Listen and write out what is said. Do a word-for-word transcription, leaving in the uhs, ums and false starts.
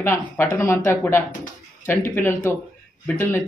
పట్టణం అంతా కూడా చంటి పిల్లలతో బిడ్డల్ని.